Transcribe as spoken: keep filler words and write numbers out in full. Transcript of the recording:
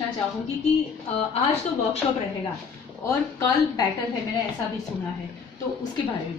चाहूंगी कि आज तो वर्कशॉप रहेगा और कल बैटल है, मैंने ऐसा भी सुना है, तो उसके बारे में।